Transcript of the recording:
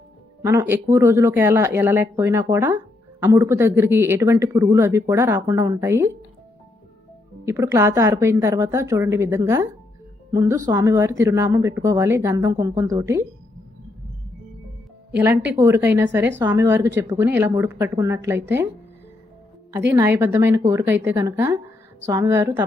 మనం ఎక్కువ రోజులు ఒకవేళ వెళ్ళలేకపోయినా కూడా ఆ ముడుపు దగ్గరికి ఎటువంటి పురుగులు అవి కూడా రాకుండా ఉంటాయి. ఇప్పుడు క్లాత్ ఆరిపోయిన తర్వాత చూడండి, విధంగా ముందు స్వామివారి తిరునామం పెట్టుకోవాలి గంధం కుంకుమతోటి. ఎలాంటి కోరికైనా సరే స్వామివారికి చెప్పుకుని ఇలా ముడుపు కట్టుకున్నట్లయితే అది న్యాయబద్ధమైన కోరిక అయితే కనుక స్వామివారు.